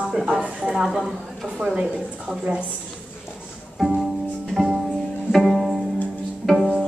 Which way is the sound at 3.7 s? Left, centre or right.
Centre.